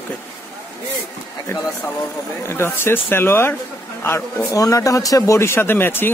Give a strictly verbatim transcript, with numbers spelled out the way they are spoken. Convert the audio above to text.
এক কালার সালোয়ার হবে। এটা হচ্ছে সালোয়ার, আর ওড়নাটা হচ্ছে বডির সাথে ম্যাচিং।